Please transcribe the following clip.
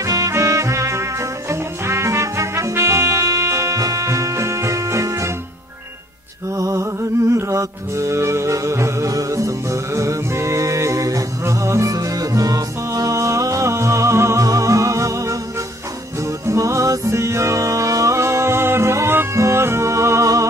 ฉันรักเธอ เสมอเมฆรักซื่อต่อฟ้า ดุจมัสยา รักธารา